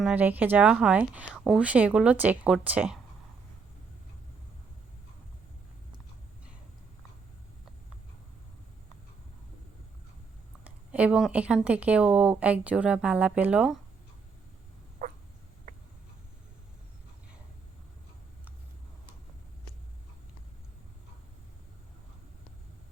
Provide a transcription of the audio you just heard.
রেখে যাওয়া হয়, ও সেগুলো চেক করছে। এবং এখান থেকে ও এক জোড়া বালা পেল।